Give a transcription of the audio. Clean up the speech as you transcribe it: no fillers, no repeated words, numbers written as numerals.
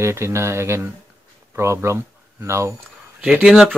Retina again problem now. Retinal.